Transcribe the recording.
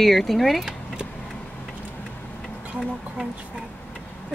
Your thing ready? Caramel crunch wrap.